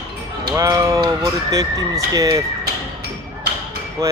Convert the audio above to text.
Wow, hvor er du dygtig, min skat. Hvor